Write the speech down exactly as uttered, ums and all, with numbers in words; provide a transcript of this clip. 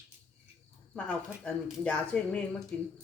มาเอาคัดอันยาเช่งเม่งมากิน